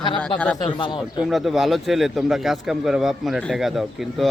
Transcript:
তোমরা তো ভালো ছেলে, তোমরা কাজ কাম করে বাপ মারা টাকা দাও, কিন্তু।